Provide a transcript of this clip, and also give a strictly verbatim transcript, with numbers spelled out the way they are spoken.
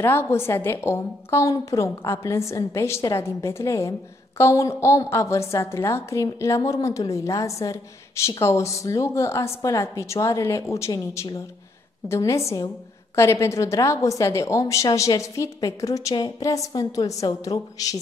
Dragostea de om, ca un prunc a plâns în peștera din Betleem, ca un om a vărsat lacrimi la mormântul lui Lazăr și ca o slugă a spălat picioarele ucenicilor. Dumnezeu, care pentru dragostea de om și-a jertfit pe cruce preasfântul său trup și